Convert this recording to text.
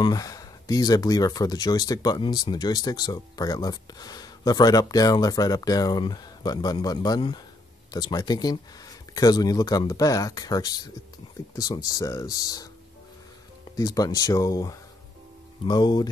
These, I believe, are for the joystick buttons and the joystick. So I got left, left, right, up, down, left, right, up, down, button, button, button, button. That's my thinking. Because when you look on the back, I think this one says these buttons show mode.